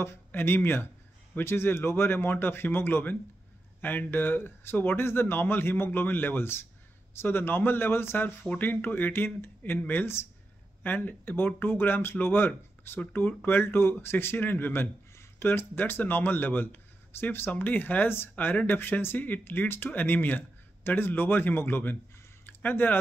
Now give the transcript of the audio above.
Of anemia, which is a lower amount of hemoglobin. And so what is the normal hemoglobin levels? So the normal levels are 14 to 18 in males and about 2 grams lower, so 12 to 16 in women. So that's the normal level. So if somebody has iron deficiency, it leads to anemia, that is lower hemoglobin. And there are